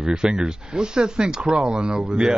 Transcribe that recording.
Of your fingers. What's that thing crawling over there?